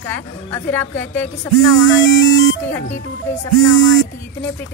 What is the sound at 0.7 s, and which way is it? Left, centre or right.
Speech, centre.